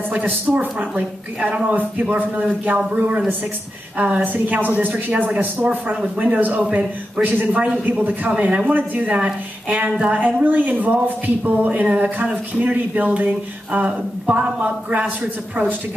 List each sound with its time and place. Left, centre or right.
0.5 s speech: right
0.9 s speech: right
4.0 s a man's voice: right
7.2 s speech: right
7.6 s speech: right